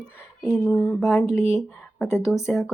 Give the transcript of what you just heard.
ಏನು ಬಾಣಲಿ ಮತ್ತು ದೋಸೆ ಹಾಕೋ.